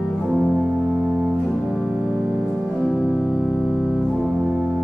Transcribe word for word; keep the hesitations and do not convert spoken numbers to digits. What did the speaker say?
(no speech)